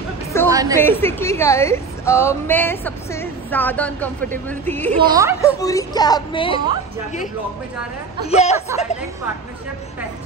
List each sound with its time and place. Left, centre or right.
0.5 s a sound: centre
0.7 s a woman's voice: centre
4.9 s a woman's voice: centre
5.4 s a woman's voice: centre
8.3 s speech: left